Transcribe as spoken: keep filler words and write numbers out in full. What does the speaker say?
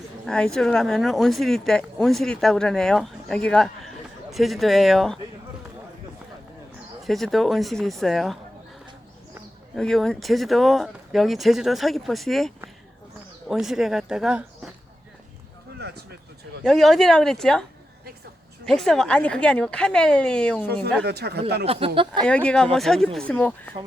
아, 이쪽으로 가면은 온실이 있다, 온실이 있다고 그러네요. 여기가 제주도예요. 제주도 온실이 있어요. 여기 온, 제주도, 여기 제주도 서귀포시 온실에 갔다가 여기 어디라 그랬죠? 백석. 백석. 아니, 그게 아니고 카멜리옹인가? 차 갖다 놓고. 아, 여기가 뭐 서귀포시 뭐.